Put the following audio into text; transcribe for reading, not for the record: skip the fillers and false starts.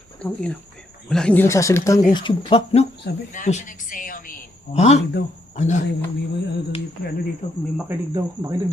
Tang ina. Wala, hindi nagsasalita ang ghost tube. Ha? No? Sabi. Ha? Makinig daw. Ano? May ano daw, may ano dito, may makinig daw. Makinig.